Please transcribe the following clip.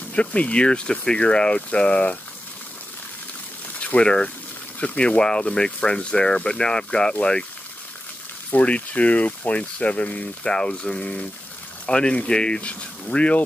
Took me years to figure out Twitter. Took me a while to make friends there, but now I've got like 42.7 thousand unengaged real